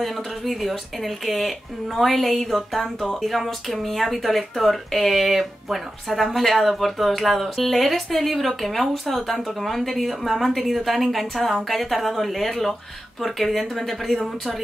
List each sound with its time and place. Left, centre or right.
0.0 s speech: centre